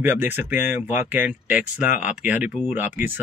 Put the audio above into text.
भी आप देख सकते हैं वाह कैंट, टेक्सला, आपके हरिपुर, आपकी।